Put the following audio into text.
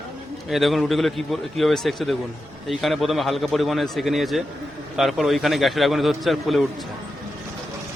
এই দেখুন রুটিগুলো কীভাবে সেকছে দেখুন। এইখানে প্রথমে হালকা পরিমাণে সেকে নিয়েছে, তারপর ওইখানে গ্যাসের আগুনে ধরছে আর ফুলে উঠছে।